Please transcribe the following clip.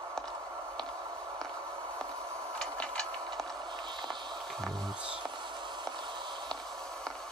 Kilohertz.